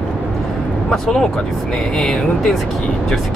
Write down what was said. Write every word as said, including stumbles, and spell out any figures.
まあ、その他ですね、えー、運転席、助手席。